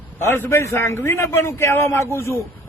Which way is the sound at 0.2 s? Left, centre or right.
Left.